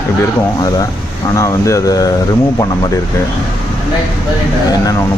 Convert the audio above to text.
இப்படி இருக்கும் அதில். ஆனால் வந்து அதை ரிமூவ் பண்ண மாதிரி இருக்குது. என்னென்னு ஒன்றும்.